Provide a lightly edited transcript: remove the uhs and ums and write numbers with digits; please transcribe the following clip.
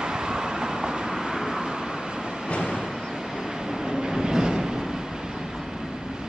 (no speech)